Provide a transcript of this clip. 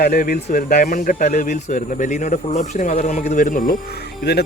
Alloy wheels വരും, diamond cut alloy wheels വരുന്നത്. ബലീനോയുടെ full ഓപ്ഷന് മാത്രമേ നമുക്കിത് വരുന്നുള്ളൂ. ഇതിന്റെ.